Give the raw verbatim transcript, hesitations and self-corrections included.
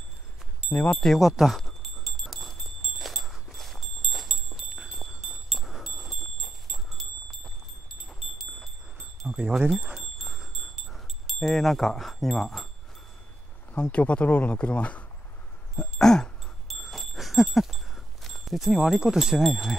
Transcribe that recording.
粘ってよかった。なんか言われる？えー、なんか今環境パトロールの車。別に悪いことしてないよね。